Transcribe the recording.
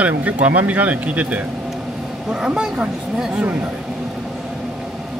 タレも結構甘みがね効いてて、これ甘い感じですね、醤油だれ。